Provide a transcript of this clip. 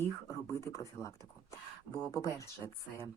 Робити профілактику. Бо, по-перше, це